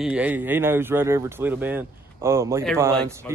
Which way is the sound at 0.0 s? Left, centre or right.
Centre.